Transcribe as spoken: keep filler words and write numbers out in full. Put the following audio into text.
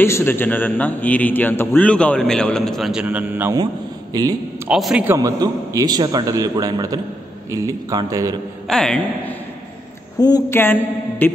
ಪ್ರದೇಶದ ಜನರನ್ನು ಈ ರೀತಿಯಾದಂಥ ಹುಲ್ಲುಗಾವಲ ಮೇಲೆ ಅವಲಂಬಿತವಾದ ಜನರನ್ನು ನಾವು ಇಲ್ಲಿ ಆಫ್ರಿಕಾ ಮತ್ತು ಏಷ್ಯಾ ಖಂಡದಲ್ಲಿ ಕೂಡ ಏನು ಮಾಡ್ತಾರೆ ಇಲ್ಲಿ ಕಾಣ್ತಾ ಇದ್ದಾರೆ. And who can.